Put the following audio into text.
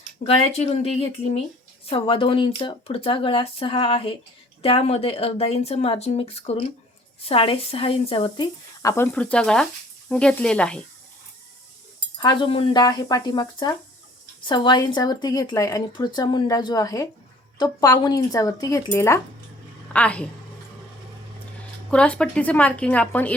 गळ्याची रुंदी घेतली मी 2.25 इंच, पुढचा गळा 6 आहे, त्यामध्ये अर्धा inch margin mix करून 6.5 इंचावरती आपण पुढचा गळा घेतलेला आहे. हा जो मुंडा आहे पाठीमागचा 1.25 इंचावरती घेतला आहे आणि पुढचा मुंडा जो आहे तो 0.75 इंचावरती घेतलेला आहे. क्रॉसपट्टीचं मार्किंग आपण.